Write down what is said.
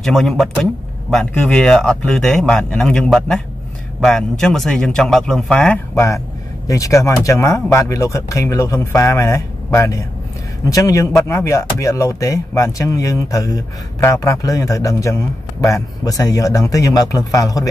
ជាមួយខ្ញុំបិទវិញបាទគឺវាអត់ភ្លឺទេបាទអាហ្នឹងយើងបិទណាបាទអញ្ចឹងបើសិនជាយើងចង់បើកភ្លើងហ្វាបាទយើងឆ្កឹះមកអញ្ចឹងមកបាទវាលោតឃើញវាលោតភ្លើងហ្វាមែនទេបាទនេះអញ្ចឹងយើងបិទមកវាអត់លោតទេបាទអញ្ចឹងយើងត្រូវប្រើប្រាស់ភ្លើងយើងត្រូវដឹងអញ្ចឹងបាទបើសិនជាយើងអត់ដឹងទេយើងបើកភ្លើងហ្វារហូត។